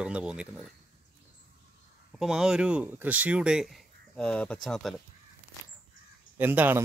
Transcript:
തുടർന്ന് പോന്നിരുന്നത്. അപ്പം ആ ഒരു കൃഷിയുടെ പശ്ചാത്തലം എന്താണ്?